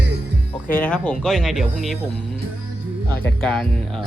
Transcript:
โอเคนะครับผมก็ยังไงเดี๋ยวพรุ่งนี้ผม จัดการ